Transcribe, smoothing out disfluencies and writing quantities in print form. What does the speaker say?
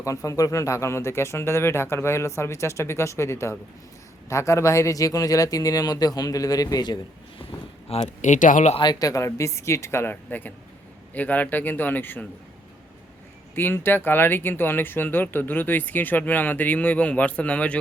Confirm করে ফেলুন। ঢাকার মধ্যে cash on delivery, ঢাকার বাইরে হলে সার্ভিস চার্জটা বিকাশ করে দিতে হবে। ঢাকার বাইরে যে কোনো জেলায় 3 দিনের মধ্যে হোম ডেলিভারি পেয়ে যাবেন। আর এটা হলো আরেকটা colour, biscuit colour. দেখেন, এই কালারটা কিন্তু অনেক সুন্দর। তিনটা কালারই কিন্তু অনেক সুন্দর। তো দ্রুত স্ক্রিনশট মেরে আমাদের ইমো এবং হোয়াটসঅ্যাপ নাম্বার।